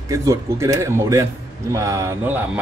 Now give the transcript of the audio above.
Cái ruột của cái đế là màu đen nhưng mà nó là.